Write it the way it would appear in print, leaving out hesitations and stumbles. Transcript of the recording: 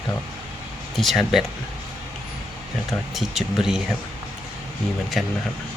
ก็ ที่ชาร์จแบต แล้วก็ที่จุดบุหรี่ครับ มีเหมือนกันนะครับ